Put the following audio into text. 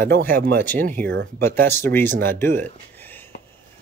I don't have much in here, but that's the reason I do it.